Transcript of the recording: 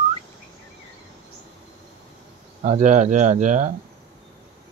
आजा आजा आजा।